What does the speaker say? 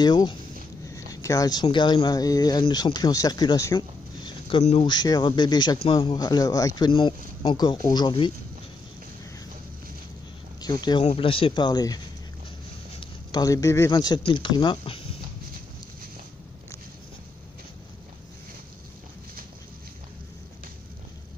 Car elles sont garées et elles ne sont plus en circulation, comme nos chers bébés Jacquemin actuellement encore aujourd'hui, qui ont été remplacés par les bébés 27 000 Prima.